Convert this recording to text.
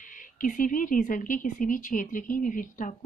किसी भी रीजन की, किसी भी क्षेत्र की विविधता को।